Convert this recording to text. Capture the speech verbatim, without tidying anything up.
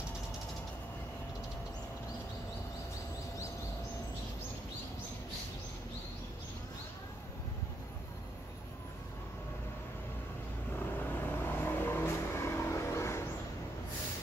(no speech)